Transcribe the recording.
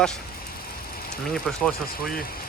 Мені прийшлося свої.